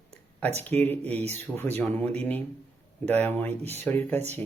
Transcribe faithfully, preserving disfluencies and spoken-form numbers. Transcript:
আজকের এই শুভ জন্মদিনে দয়াময় ঈশ্বরের কাছে।